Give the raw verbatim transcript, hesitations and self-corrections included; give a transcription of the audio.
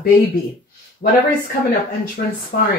Baby. Whatever is coming up and transpiring.